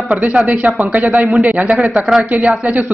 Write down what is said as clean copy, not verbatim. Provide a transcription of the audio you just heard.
प्रदेशाध्यक्षा पंकजाताई मुंडे यांच्याकडे तक्रार केली असल्याचे.